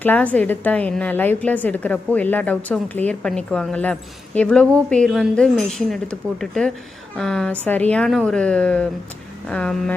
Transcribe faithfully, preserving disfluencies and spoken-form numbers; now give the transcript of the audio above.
Class எடுத்தால் என்ன, live class எடுக்கிறப்போ எல்லா டவுட்ஸும் அவங்க கிளியர் பண்ணிக்குவாங்கள்ல. எவ்வளவோ பேர் வந்து மெஷின் எடுத்து போட்டுட்டு சரியான ஒரு.